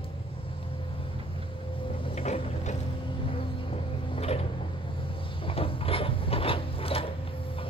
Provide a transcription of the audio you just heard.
(no speech)